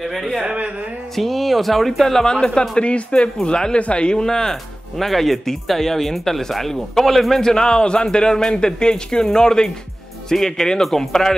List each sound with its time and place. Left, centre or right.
0.0 s speech: centre
2.8 s speech: left
3.4 s a man's voice: left
3.9 s speech: left
4.2 s a man's voice: centre
4.9 s speech: centre
7.4 s a man's voice: left